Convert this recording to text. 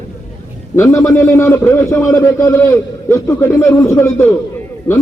ನನ್ನ ಮನೆಯಲ್ಲಿ ನಾನು ಪ್ರವೇಶ ಮಾಡಬೇಕಾದ್ರೆ ಎಷ್ಟು ಕಠಿಣ ರೂಲ್ಸ್ಗಳಿದ್ದವು. ನನ್ನ.